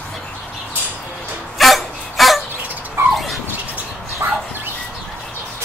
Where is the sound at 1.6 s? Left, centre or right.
Centre.